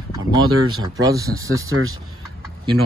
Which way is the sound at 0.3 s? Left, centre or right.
Centre.